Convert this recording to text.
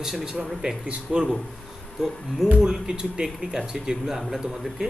হিসেবে আমরা প্র্যাকটিস করব। তো মূল কিছু টেকনিক আছে যেগুলো আমরা তোমাদেরকে।